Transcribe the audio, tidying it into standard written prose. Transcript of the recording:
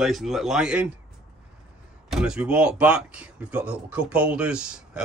Lighting. And as we walk back, we've got the little cup holders,